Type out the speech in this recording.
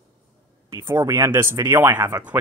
Before we end this video, I have a quick